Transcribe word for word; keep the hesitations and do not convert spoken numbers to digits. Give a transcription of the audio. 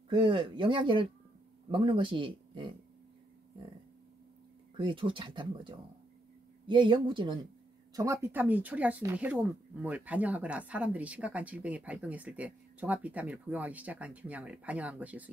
그 영양제를 먹는 것이 예, 예, 그게 좋지 않다는 거죠. 예, 연구진은 종합 비타민이 초래할 수 있는 해로움을 반영하거나 사람들이 심각한 질병에 발병했을 때 종합 비타민을 복용하기 시작한 경향을 반영한 것일 수.